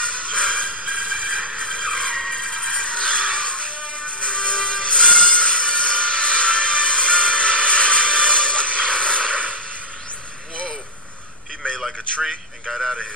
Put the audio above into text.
Whoa, he made like a tree and got out of here.